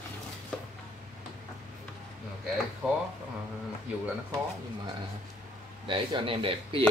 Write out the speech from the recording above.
Kệ khó, mặc dù là nó khó nhưng mà để cho anh em đẹp cái gì.